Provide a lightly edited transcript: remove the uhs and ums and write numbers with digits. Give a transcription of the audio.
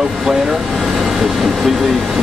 Planer is completely